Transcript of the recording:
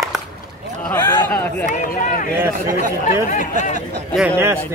Yeah, see what you did? Yeah, nasty.